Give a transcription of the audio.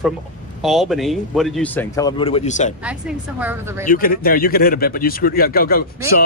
From Albany, what did you sing? Tell everybody what you sang. I sing Somewhere Over the Rainbow. You can, no, you can hit a bit, but you screwed. Yeah, go, go. Me?